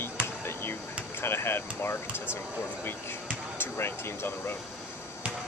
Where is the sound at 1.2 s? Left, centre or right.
Left.